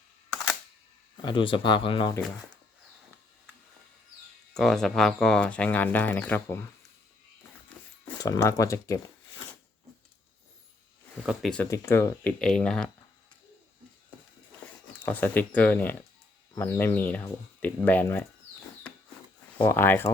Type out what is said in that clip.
ดูสภาพข้างนอกดีกว่า ก็สภาพก็ใช้งานได้นะครับผม ส่วนมากก็จะเก็บ แล้วก็ติดสติกเกอร์ติดเองนะฮะ เพราะสติกเกอร์เนี่ย มันไม่มีนะครับผมติดแบนไว้ เพราะอายเขา